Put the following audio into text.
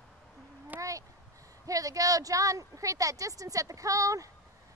All right, here they go. John, create that distance at the cone.